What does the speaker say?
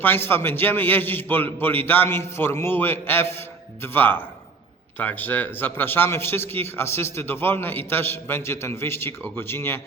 Państwa, będziemy jeździć bolidami Formuły F2. Także zapraszamy wszystkich, asysty dowolne i też będzie ten wyścig o godzinie.